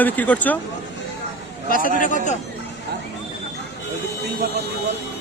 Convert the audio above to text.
বিক্রি করছো? বাচ্চা দুটো কত?